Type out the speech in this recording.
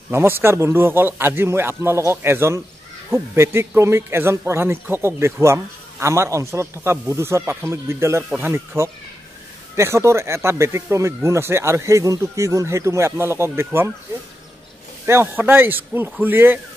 নমস্কাৰ বন্ধুসকল, আজি মই আপোনালোকক এজন খুব ব্যতিক্ৰমিক এজন প্ৰধান শিক্ষকক দেখুৱাম। আমাৰ অঞ্চলত থকা বুদুচৰ প্ৰাথমিক বিদ্যালয়ৰ প্ৰধান শিক্ষক। তেখেতৰ এটা ব্যতিক্ৰমিক গুণ আছে আৰু সেই গুণটো কি গুণ সেইটো মই আপোনালোকক দেখুৱাম। তেওঁ সদায় স্কুল খুলিয়ে।